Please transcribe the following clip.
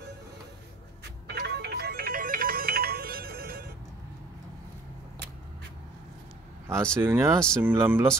Hasilnya 19.